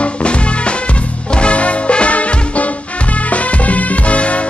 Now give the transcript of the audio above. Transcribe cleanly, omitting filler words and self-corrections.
(no speech)